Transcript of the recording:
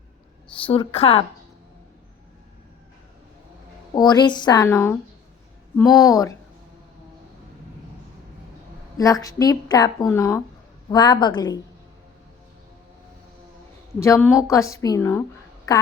સુરખાબ, ઓરિસ્સાનો મોર, લક્ષદ્વીપ ટાપુનો વાબગલી, જમ્મુ કાશ્મીરનો.